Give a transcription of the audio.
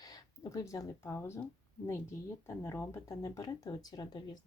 Ви взяли паузу, не дієте, не робите, не берете оці родові.